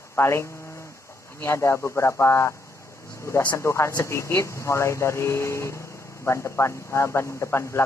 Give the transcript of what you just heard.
Paling ini ada beberapa udah sentuhan sedikit, mulai dari ban depan belakang.